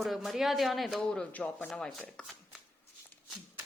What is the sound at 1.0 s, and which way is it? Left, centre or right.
Speech, centre.